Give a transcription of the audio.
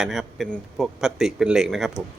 นะครับ เป็นพวกพลาสติกเป็นเหล็กนะครับผม